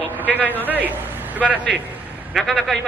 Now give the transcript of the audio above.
かけがえのない素晴らしい、なかなか今。